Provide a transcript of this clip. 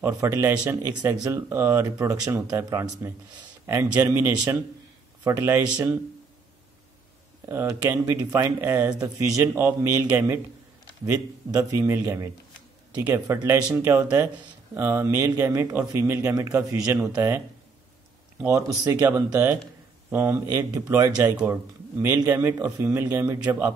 और फर्टिलाइजेशन एक sexual reproduction होता है प्लांट्स में। And germination, fertilization can be defined as the fusion of male gamete with the female gamete. ठीक है, फर्टिलाइजेशन क्या होता है? मेल गैमेट और फीमेल गैमेट का फ्यूजन होता है और उससे क्या बनता है? Form a diploid zygote. Male gamete और फीमेल गैमेट जब।